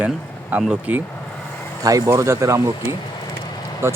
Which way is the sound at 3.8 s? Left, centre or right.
Right.